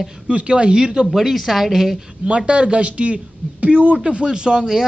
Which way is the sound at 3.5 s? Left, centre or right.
Right.